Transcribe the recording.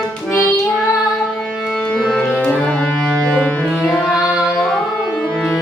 দিয়া, ও প্রিয়া, ও প্রিয়া, ও।